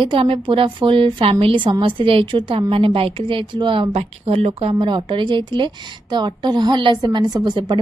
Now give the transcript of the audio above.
ଯେହେତୁ ଆମେ ପୁରା ଫୁଲ୍ ଫ୍ୟାମିଲି ସମସ୍ତେ ଯାଇଛୁ, ତ ଆମେମାନେ ବାଇକ୍ରେ ଯାଇଥିଲୁ ଆଉ ବାକି ଘର ଲୋକ ଆମର ଅଟୋରେ ଯାଇଥିଲେ। ତ ଅଟୋର ହେଲା ସେମାନେ ସବୁ ସେପଟେ।